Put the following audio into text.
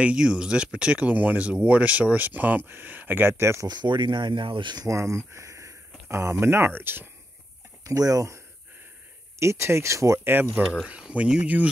Use. This particular one is a water source pump. I got that for $49 from Menards. Well, it takes forever when you use.